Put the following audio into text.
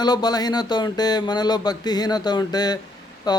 మనలో బలహీనత ఉంటే, మనలో భక్తిహీనత ఉంటే.